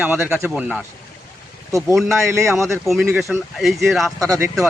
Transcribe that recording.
আমাদের কাছে বন্যা আসে। তো বন্যা এলেই আমাদের কমিউনিকেশন, এই যে রাস্তাটা দেখতে পাচ্ছেন।